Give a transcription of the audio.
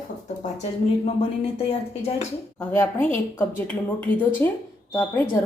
ફક્ત 5 જ મિનિટમાં બનીને તૈયાર થઈ જાય છે. હવે આપણે 1 કપ જેટલો લોટ લીધો છે, તો આપણે જરૂર.